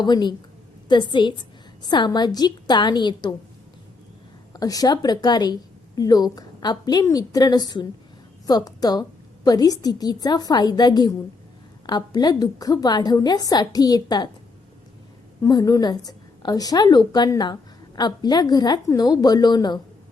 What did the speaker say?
भावनिक तसेच सामाजिक ताण येतो. अशा प्रकारे लोक आपले मित्र नसून फक्त परिस्थितीचा फायदा घेऊन आपलं दुःख वाढवण्यासाठी येतात. म्हणूनच अशा लोकांना आपल्या घरात न बोलवणं.